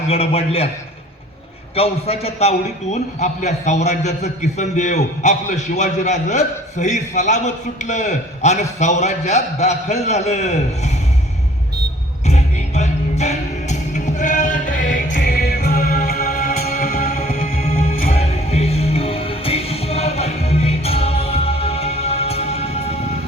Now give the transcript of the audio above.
गडबडल्यात. कंसाच्या तावडीतून आपल्या सौराज्याचं किसनदेव, आपलं शिवाजीराज सही सलामत सुटलं आणि सौराज्यात दाखल झालं.